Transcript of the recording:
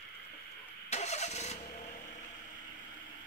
(no speech)